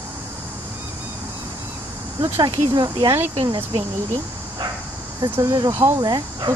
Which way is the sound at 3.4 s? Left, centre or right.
Right.